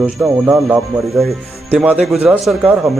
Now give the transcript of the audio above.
યોજનાઓના લાભ મળી રહે તે માટે ગુજરાત સરકાર હંમેશા.